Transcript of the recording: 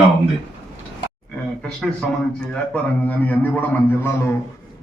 ఉంది. ఫిషరీస్ సంబంధించి ఆక్వా రంగం కానీ ఇవన్నీ కూడా మన జిల్లాలో.